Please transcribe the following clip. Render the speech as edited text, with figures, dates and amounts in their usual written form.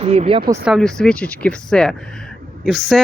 Хліб, я поставлю свічечки, все. І все.